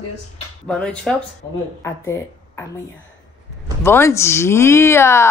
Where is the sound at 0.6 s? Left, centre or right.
Centre.